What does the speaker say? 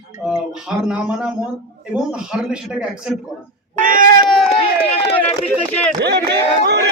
হার না মানা মত এবং হারলে সেটাকে অ্যাকসেপ্ট করা।